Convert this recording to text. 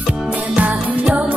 내 마음.